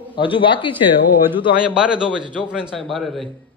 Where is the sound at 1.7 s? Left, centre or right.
Centre.